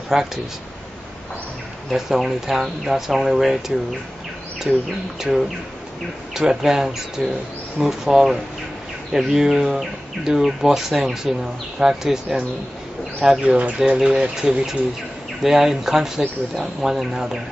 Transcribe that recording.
Practice. That's the only time. That's the only way to advance, to move forward. If you do both things, practice and have your daily activities, they are in conflict with one another.